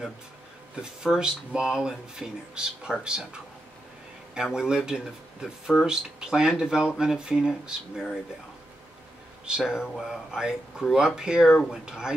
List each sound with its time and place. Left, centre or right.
1.0 s speech: centre
4.4 s speech: centre
9.5 s speech: centre